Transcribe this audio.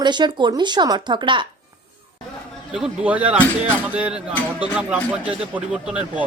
কংগ্রেসের কর্মী সমর্থকরা। দেখুন, 2008-এ আমাদের অর্ধগ্রাম গ্রাম পঞ্চায়েতের পরিবর্তনের পর